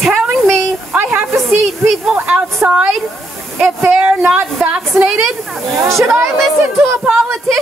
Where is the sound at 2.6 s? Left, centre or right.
Centre.